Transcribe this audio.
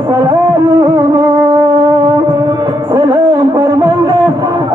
سلامونو سلام فرمانده.